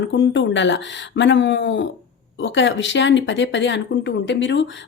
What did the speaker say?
అనుకుంటూ ఉండాల. మనము ఒక విషయాన్ని పదే పదే అనుకుంటూ ఉంటే మీరు.